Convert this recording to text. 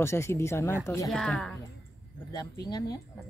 Prosesi di sana atau seperti apa? Berdampingan ya.